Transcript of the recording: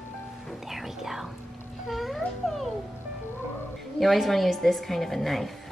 There we go. You always want to use this kind of a knife.